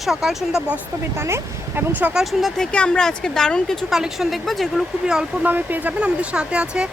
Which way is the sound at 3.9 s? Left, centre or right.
Centre.